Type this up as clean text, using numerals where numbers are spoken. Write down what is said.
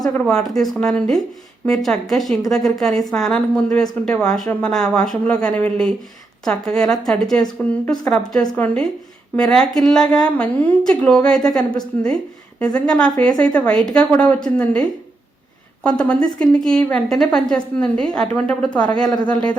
ఇక్కడ వాటర్ తీసుకున్నానండి. మీరు చక్కగా షింక్ దగ్గర కానీ, స్నానానికి ముందు వేసుకుంటే మన వాష్రూమ్లో కానీ వెళ్ళి చక్కగా ఇలా తడి చేసుకుంటూ స్క్రబ్ చేసుకోండి. మిరాకిల్లాగా మంచి గ్లోగా అయితే కనిపిస్తుంది. నిజంగా నా ఫేస్ అయితే వైట్గా కూడా వచ్చిందండి. కొంతమంది స్కిన్కి వెంటనే పనిచేస్తుందండి. అటువంటిప్పుడు త్వరగా ఇలా రిజల్ట్ అయితే.